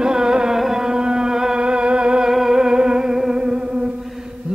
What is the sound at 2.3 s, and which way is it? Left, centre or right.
Music, centre.